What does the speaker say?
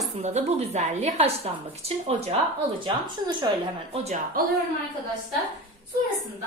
Sonrasında da bu güzelliği haşlanmak için ocağa alacağım. Şunu şöyle hemen ocağa alıyorum arkadaşlar. Sonrasında